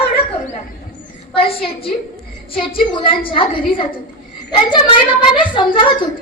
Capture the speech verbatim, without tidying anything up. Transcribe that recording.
करू लागले. पण शेटजी शेटजी मुलांच्या घरी जात होते, त्यांच्या माईबापांना समजावत होते.